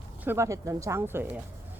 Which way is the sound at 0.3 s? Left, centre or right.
Centre.